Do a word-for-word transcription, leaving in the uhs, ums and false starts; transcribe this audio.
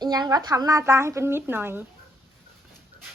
อิหยังวะทำหน้าตาให้เป็นมิตรหน่อย